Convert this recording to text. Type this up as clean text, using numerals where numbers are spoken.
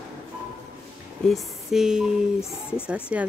Et c'est ça, c'est